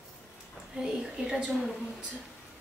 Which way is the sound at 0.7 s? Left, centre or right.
Centre.